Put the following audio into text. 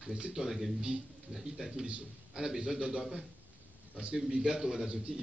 Mais si tongana ge mbi na ita ti mbi so, ala besoin dodo ape. Parce que mbi ga tongana zo ti